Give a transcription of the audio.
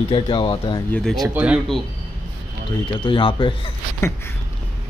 ठीक है, क्या बात है, ये देख सकते हैं। यूट्यूब। ठीक है, तो यहाँ पे।